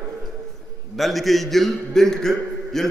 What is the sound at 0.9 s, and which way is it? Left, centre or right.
A man's voice, centre.